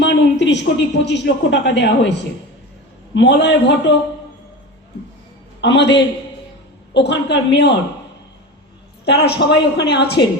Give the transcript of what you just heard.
29 কোটি 25 লক্ষ টাকা দেওয়া হয়েছে। মলয় ঘটক আমাদের ওখানকার মেয়র, তারা সবাই ওখানে আছেন।